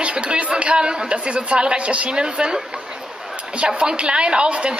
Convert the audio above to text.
Begrüßen kann und dass Sie so zahlreich erschienen sind. Ich habe von klein auf den